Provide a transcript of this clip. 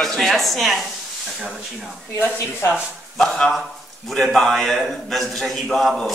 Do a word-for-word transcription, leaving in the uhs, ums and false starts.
No jasně. Tak já začínám. Chvíle ticha. Bacha, bude bájem bezbřehý blábol.